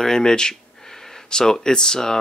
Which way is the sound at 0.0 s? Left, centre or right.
Centre.